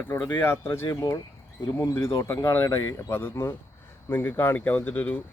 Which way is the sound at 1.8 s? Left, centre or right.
Left.